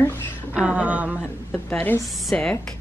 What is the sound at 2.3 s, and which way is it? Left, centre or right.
Speech, centre.